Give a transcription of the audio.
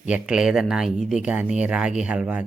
ఎట్లేదన్నా ఇది కానీ రాగి హల్వా.